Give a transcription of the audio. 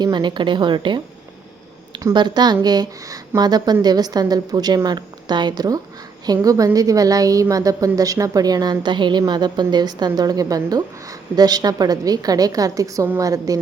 ಮನೆ ಕಡೆ ಹೊರಟೆ. ಬರ್ತಾ ಹಂಗೆ ಮಾದಪ್ಪನ ದೇವಸ್ಥಾನದಲ್ಲಿ ಪೂಜೆ ಮಾಡ್ತಾಯಿದ್ರು. ಹೆಂಗೂ ಬಂದಿದ್ದೀವಲ್ಲ, ಈ ಮಾದಪ್ಪನ ದರ್ಶನ ಪಡೆಯೋಣ ಅಂತ ಹೇಳಿ ಮಾದಪ್ಪನ ದೇವಸ್ಥಾನದೊಳಗೆ ಬಂದು ದರ್ಶನ ಪಡೆದ್ವಿ. ಕಡೆ ಕಾರ್ತಿಕ್ ಸೋಮವಾರದ ದಿನ.